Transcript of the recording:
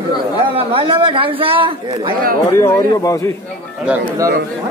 और यो बासी।